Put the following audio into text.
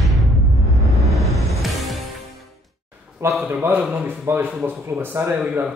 Vlatko Drobarov, novi fudbaler fudbalskog kluba Sarajevo, igra.